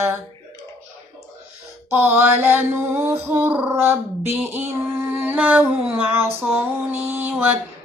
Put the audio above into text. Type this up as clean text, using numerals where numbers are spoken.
قال نوح رب إنهم عصوني.